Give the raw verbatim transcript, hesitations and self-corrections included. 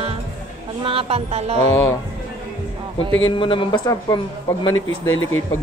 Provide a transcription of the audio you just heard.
Pag mga pantalon. Oo. Kung tingin mo naman, basta pag, pag manipis, delicate. Pag